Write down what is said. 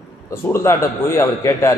ரசூலுல்லாஹ்ட்ட போய் அவர் கேட்டார்.